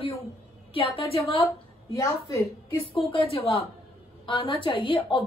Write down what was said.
क्या का जवाब या फिर किसको का जवाब आना चाहिए।